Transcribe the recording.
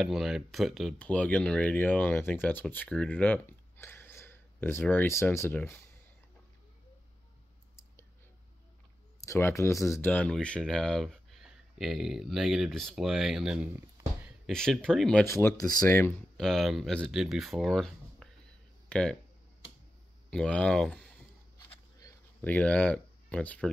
When I put the plug in the radio, and I think that's what screwed it up. It's very sensitive. So after this is done, we should have a negative display, and then it should pretty much look the same as it did before. Okay. Wow. Look at that. That's pretty.